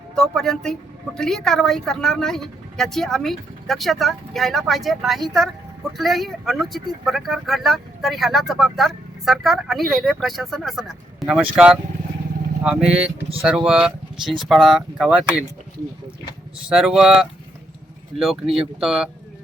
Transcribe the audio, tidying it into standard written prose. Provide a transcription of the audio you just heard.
तोपर्यंत कुठलीही कारवाई करणार नाही याची आम्ही दक्षता घ्यायला पाहिजे. नाहीतर कुठलेही अनुचित प्रकार घडला तर ह्याला जबाबदार सरकार आणि रेल्वे प्रशासन असणार. नमस्कार. आम्ही सर्व चिंचपाडा गावातील सर्व लोकनियुक्त.